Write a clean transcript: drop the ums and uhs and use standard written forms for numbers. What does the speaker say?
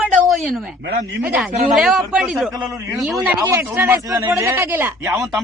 ಹೋದೇನು. Madam, ಆಯ್ತಾ? ಇವರೇ ಒಪ್ಕೊಂಡಿದ್ರು. ನೀವು ನನಗೆ ಎಕ್ಸ್ಟ್ರಾ ರೆಸ್ಪೆಕ್ಟ್ ಕೊಡಬೇಕಾಗಿಲ್ಲ. ಯಾವ.